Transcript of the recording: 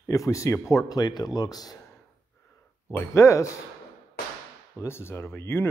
If we see a port plate that looks like this, well, this is out of a